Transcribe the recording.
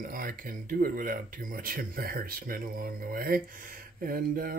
I can do it without too much embarrassment along the way. And